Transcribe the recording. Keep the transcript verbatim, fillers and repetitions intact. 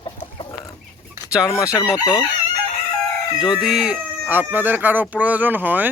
চার মাসের মতো। যদি আপনাদের কারো প্রয়োজন হয়।